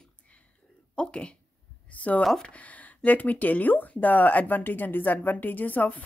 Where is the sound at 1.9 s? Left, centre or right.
Left.